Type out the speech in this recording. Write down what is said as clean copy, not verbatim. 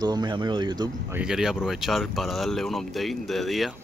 Todos mis amigos de YouTube, aquí quería aprovechar para darle un update de día.